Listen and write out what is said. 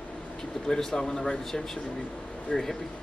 Keep the Bledisloe and win the rugby championship, you'd be very happy.